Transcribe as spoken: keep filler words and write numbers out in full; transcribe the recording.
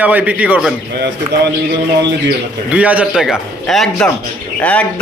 ভাই বিক্রি করবেন? ভাই, আজকে দাম দিবে অনলি দুই হাজার টাকা। দুই হাজার টাকা একদম, একদম।